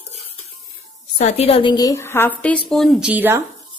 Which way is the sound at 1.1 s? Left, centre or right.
Left.